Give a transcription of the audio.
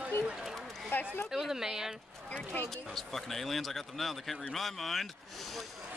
It was a man. Those fucking aliens, I got them now. They can't read my mind.